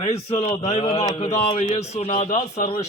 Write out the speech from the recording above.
క్రైస్తవులో దైవమా పితావ యేసునాథ సర్వ.